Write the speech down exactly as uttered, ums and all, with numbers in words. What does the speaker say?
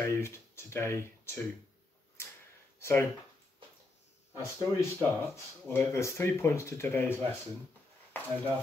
Saved today too. So our story starts, well, there's three points to today's lesson, and our